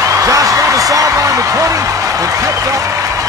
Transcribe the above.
Josh down the sideline to 20 and picked up.